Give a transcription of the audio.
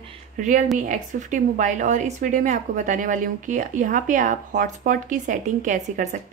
Realme X50 mobile और इस video में आपको बताने वाली हूँ कि यहाँ पे आप हॉटस्पॉट की सेटिंग कैसे कर सकते।